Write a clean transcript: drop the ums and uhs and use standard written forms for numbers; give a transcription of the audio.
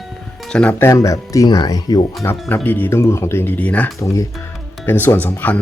จะนับแต้มแบบตีหงายอยู่นับดีๆ ต้องดูของตัวเองดีๆนะ ตรงนี้เป็นส่วนสำคัญ